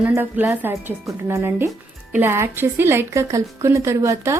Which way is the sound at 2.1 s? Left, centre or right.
Right.